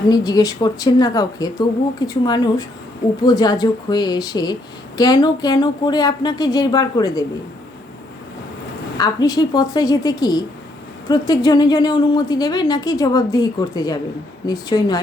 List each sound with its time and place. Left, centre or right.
0.1 s a woman's voice: centre
9.0 s a woman's voice: centre